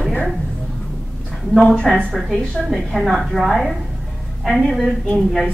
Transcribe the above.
Here. No transportation, they cannot drive, and they live in the